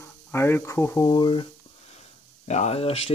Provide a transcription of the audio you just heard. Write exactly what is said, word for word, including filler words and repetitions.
Alkohol. Ja, da steht.